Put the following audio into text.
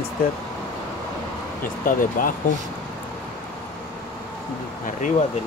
Está debajo, arriba del